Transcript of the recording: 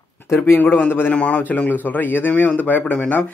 திருப்பியும் கூட வந்து பார்த்தீங்கன்னா மாணவ செல்வங்களுக்கு சொல்கிறேன், எதுவுமே வந்து பயப்பட வேண்டாம்.